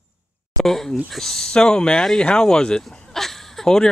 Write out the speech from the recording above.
So Maddie, how was it? Hold your